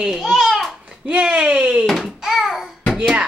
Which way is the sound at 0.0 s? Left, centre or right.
Centre.